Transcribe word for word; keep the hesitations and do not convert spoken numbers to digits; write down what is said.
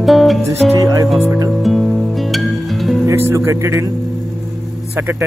Drishti Eye Hospital. It's located in Sector ten.